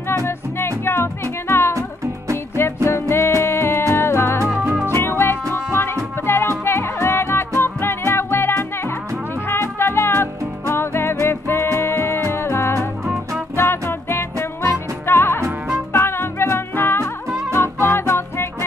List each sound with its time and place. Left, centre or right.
0.2 s music: left